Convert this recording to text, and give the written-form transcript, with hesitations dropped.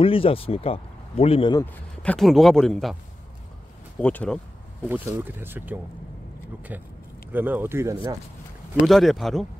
몰리지 않습니까? 몰리면은 100% 녹아버립니다. 그것처럼 이렇게 됐을 경우 이렇게 그러면 어떻게 되느냐, 요 자리에 바로